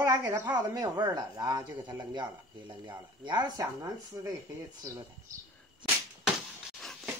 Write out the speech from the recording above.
后来给它泡的没有味儿了，然后就给它扔掉了，可以扔掉了。你要是想能吃的，也可以吃了它。